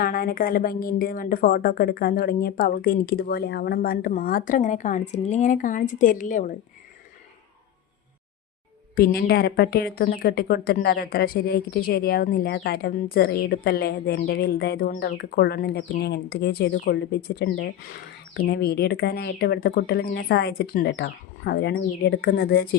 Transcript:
കാണാനൊക്കെ നല്ല ഭംഗിയുണ്ട് പറഞ്ഞിട്ട് ഫോട്ടോ ഒക്കെ എടുക്കാൻ തുടങ്ങിയപ്പോൾ അവൾക്ക് എനിക്കിതുപോലെ ആവണം പറഞ്ഞിട്ട് മാത്രം അങ്ങനെ കാണിച്ചിട്ടില്ല, ഇങ്ങനെ കാണിച്ച് തരില്ല അവൾ. പിന്നെ എന്റെ അരപ്പട്ടി എടുത്തൊന്ന് കെട്ടിക്കൊടുത്തിട്ടുണ്ട്. അത് അത്ര ശരിയാക്കിയിട്ട് ശരിയാവുന്നില്ല. കാരണം ചെറിയ ഇടുപ്പല്ലേ, അത് എന്റെ വലുതായതുകൊണ്ട് അവൾക്ക് കൊള്ളുന്നില്ല. പിന്നെ എങ്ങനത്തൊക്കെയോ ചെയ്ത് കൊള്ളിപ്പിച്ചിട്ടുണ്ട്. പിന്നെ വീഡിയോ എടുക്കാനായിട്ട് ഇവിടുത്തെ കുട്ടികൾ എന്നെ സഹായിച്ചിട്ടുണ്ട് കേട്ടോ. അവരാണ് വീഡിയോ എടുക്കുന്നത്.